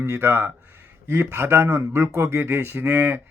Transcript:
이 바다는 물고기 대신에